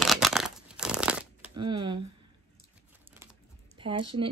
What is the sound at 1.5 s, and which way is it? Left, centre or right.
Speech, centre.